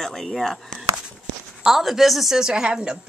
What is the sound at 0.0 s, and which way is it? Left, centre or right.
Speech, centre.